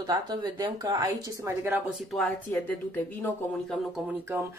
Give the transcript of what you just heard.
Totodată vedem că aici este mai degrabă o situație de dute vino, comunicăm, nu comunicăm.